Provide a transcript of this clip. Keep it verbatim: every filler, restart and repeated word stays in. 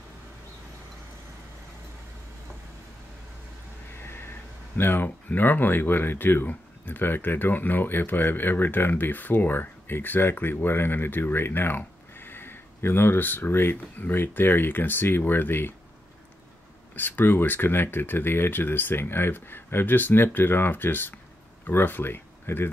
Now, normally what I do, in fact, I don't know if I have ever done before exactly what I'm gonna do right now. You'll notice right, right there, you can see where the sprue was connected to the edge of this thing. I've, I've just nipped it off just roughly. I didn't.